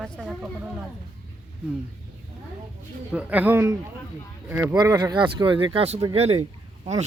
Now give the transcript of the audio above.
বাসায় কখনো না যায়। তো এখন পরের বাসায় কাজ করে, যে কাজ করতে গেলে অনেক।